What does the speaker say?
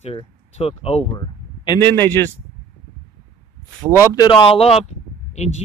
Took over. And then they just flubbed it all up in